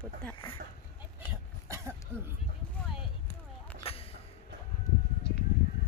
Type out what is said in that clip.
Puas tag.